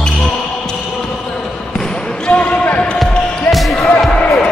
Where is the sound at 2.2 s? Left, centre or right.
Left.